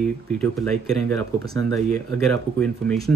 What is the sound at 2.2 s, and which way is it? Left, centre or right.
Speech, centre.